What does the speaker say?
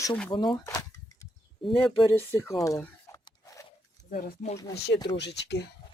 Щоб воно не пересихало. Зараз можна ще трошечки.